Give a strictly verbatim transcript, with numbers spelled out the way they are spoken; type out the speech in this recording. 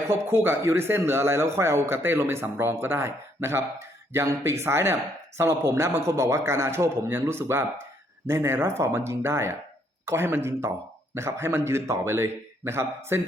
ควบคู่กับอีริเซนหรืออะไรแล้วค่อยเอาอูกาเต้ลงเป็นสำรองก็ได้นะครับ อย่างปีกซ้ายเนี่ยสำหรับผมนะบางคนบอกว่าการนาโชผมยังรู้สึกว่าในในรัชฟอร์ดมันยิงได้อะก็ให้มันยิงต่อนะครับ ให้มันยืนต่อไปเลยนะครับเส้น